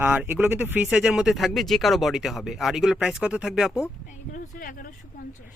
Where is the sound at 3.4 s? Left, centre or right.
Centre.